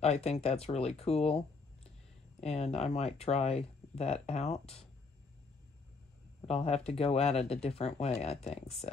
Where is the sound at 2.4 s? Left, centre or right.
Left.